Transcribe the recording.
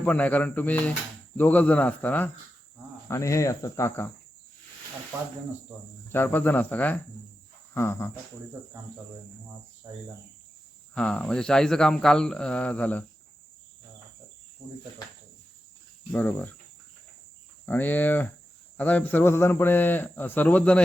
पण नाही, कारण तुम्ही दोघंच जण असता ना? हां. आणि हे असतात काका. 4-5 जण असतो आम्ही. 4-5 जण असता काय? हां हां. आता पोळीचंच काम चालू आहे म्हणून आज शाहीला नाही. हां, म्हणजे शाईचं काम काल झालं. आता पोळीचं करतोय. बरोबर. आणि आता सर्वसाधारणपणे सर्वच जण.